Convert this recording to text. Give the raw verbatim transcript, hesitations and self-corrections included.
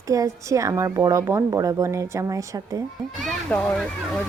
আজকে আসছি আমার বড় বোন, বড় বোনের জামাইয়ের সাথে। তো।